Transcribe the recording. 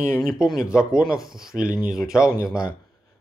Не помнит законов или не изучал, не знаю.